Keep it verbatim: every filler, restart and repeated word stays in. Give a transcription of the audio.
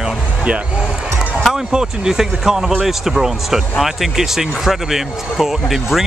On. Yeah. How important do you think the carnival is to Braunstone? I think it's incredibly important in bringing